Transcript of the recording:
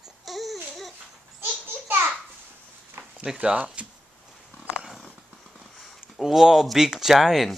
できた。できた。うわ、 big giant.